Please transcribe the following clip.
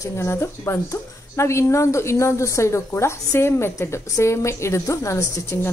ಅನ್ನೋದು ಬಂತು. ನಾವು ಇನ್ನೊಂದು ಸೈಡು ಕೂಡ same method same ಹಿಡಿದು ನಾನು ಸ್ಟಿಚಿಂಗ್.